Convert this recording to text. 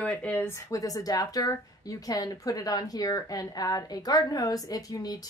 It is with this adapter, you can put it on here and add a garden hose if you need